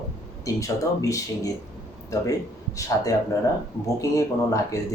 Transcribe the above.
320 ringgit. তবে সাথে আপনারা বুকিংয়ে কোনো লাগেজ।